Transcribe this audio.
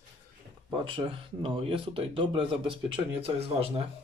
Patrzę, no jest tutaj dobre zabezpieczenie, co jest ważne.